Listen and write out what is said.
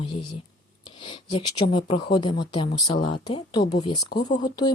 Її. Якщо ми проходимо тему салати, то обов'язково готуємо.